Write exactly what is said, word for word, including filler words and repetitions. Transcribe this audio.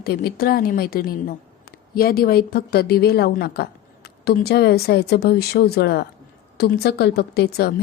ते मित्र आणि मैत्रिणींनो, या दिवाळीत फक्त दिवे लावू नका, तुमच्या व्यवसायाचं भविष्य उजळवा. तुमचं कल्पकतेचं.